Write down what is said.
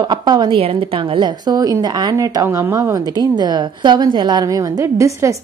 அப்பா வந்து இறந்துட்டாங்கல்ல, ஸோ இந்த ஆனட் அவங்க அம்மாவை வந்துட்டு இந்த சர்வன்ஸ் எல்லாருமே வந்து டிஸ்ரெஸ்பெக்ட்.